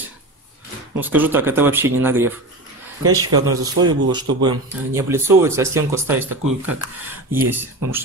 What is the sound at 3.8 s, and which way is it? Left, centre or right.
Speech, centre.